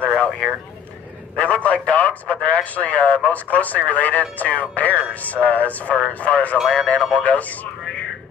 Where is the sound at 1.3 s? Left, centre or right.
Left.